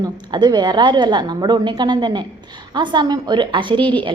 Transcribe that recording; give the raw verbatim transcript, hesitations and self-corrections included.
അത് വേറെ ആരുമല്ല, നമ്മുടെ ഉണ്ണിക്കണ്ണൻ തന്നെ. ആ സമയം ഒരു അശരീരി.